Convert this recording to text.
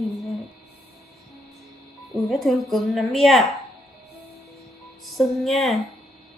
Ui, vết thương cứng lắm Bi ạ. Sưng nha.